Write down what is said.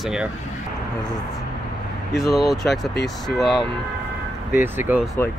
Here. These are the little tracks that they used to go like.